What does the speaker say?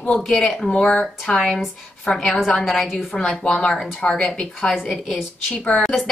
Will get it more times from Amazon than I do from like Walmart and Target because it is cheaper. This